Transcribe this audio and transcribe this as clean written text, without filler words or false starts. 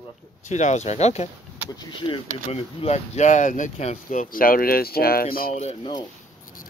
$2 a record. Okay. But you should, but if you like jazz and that kind of stuff. Is that what it is, jazz? funk And all that, no.